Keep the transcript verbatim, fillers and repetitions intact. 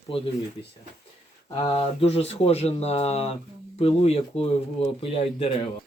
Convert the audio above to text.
Подивитися. А, дуже схоже на пилу, якою пиляють дерева.